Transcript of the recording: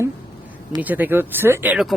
নিচে থেকে হচ্ছে এরকম।